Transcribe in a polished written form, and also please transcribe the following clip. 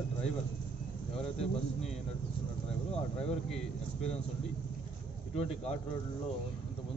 Driver ఎవరైతే బస్సుని నడిపిస్తున్న driver, ఆ డ్రైవర్కి ఎక్స్పీరియన్స్ ఉండి ఇటువంటి ఘాట్ రోడ్లలో ఇంతకుముందు.